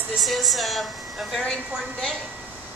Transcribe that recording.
This is a very important day.